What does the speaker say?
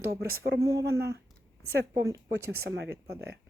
Добре сформована. Це потім саме відпаде.